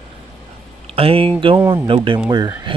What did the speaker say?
I ain't going no damn where.